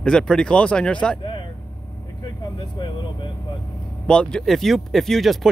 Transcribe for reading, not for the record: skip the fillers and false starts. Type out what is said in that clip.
Is it pretty close on your side? There. It could come this way a little bit, but... Well, if you just push